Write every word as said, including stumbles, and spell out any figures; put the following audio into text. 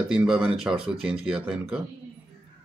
तीन बार मैंने चार सौ चेंज किया था इनका।